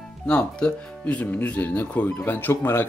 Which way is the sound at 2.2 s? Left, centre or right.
Left.